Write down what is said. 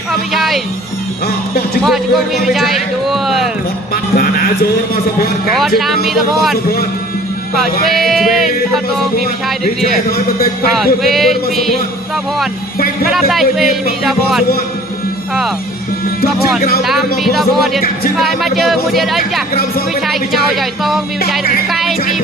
អវិឆ័យ បោះជង្គង់ពីវិឆ័យដួល ផុតបាត់បាទ ដើរចូលរបស់សុភ័ណ្ឌ កាត់តាមពីសុភ័ណ្ឌ បាទ ឆ្វេងថតសងពីវិឆ័យដូចគ្នា បាទ ឆ្វេងពីសុភ័ណ្ឌ ក្តាប់ដៃឆ្វេងពីសុភ័ណ្ឌ អសុភ័ណ្ឌតាមពីសុភ័ណ្ឌទៀតហើយ មកជើងមួយទៀតអីចាស់ វិឆ័យខ្ញោចហើយ សងពីវិឆ័យកែងពី